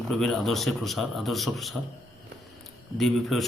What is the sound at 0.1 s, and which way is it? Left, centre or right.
A man's voice, centre.